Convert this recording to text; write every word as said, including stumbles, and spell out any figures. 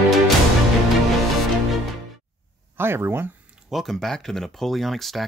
Hi everyone, welcome back to the Napoleonic Stack.